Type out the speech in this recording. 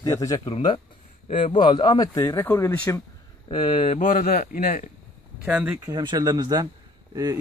Yatacak durumda. Bu halde Ahmet Bey, rekor gelişim bu arada yine kendi hemşerilerinizden.